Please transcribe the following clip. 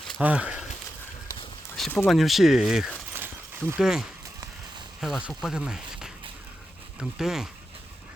아, 10분간 휴식. 뚱땡. 해가 쏙 빠졌네. 이렇게. 뚱땡.